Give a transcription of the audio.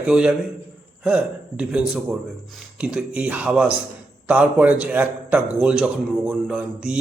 যাবে, হ্যাঁ, ডিফেন্সও করবে। কিন্তু এই হাবাস তারপরে যে একটা গোল যখন মোহনবাগান দিয়ে।